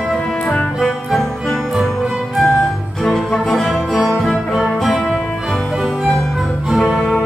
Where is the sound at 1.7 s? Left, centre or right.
Centre.